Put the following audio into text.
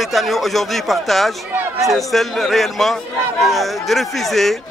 Mauritanie aujourd'hui partage, c'est celle réellement de refuser.